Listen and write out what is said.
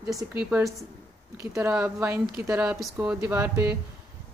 जैसे क्रीपर्स की तरह, वाइन की तरह आप इसको दीवार पे।